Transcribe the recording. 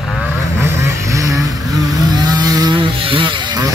(no speech)